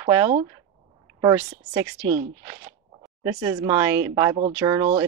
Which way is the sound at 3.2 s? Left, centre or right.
Centre.